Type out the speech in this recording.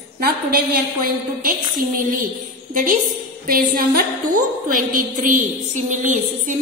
Now today we are going to take simile. That is page number 223. Similes.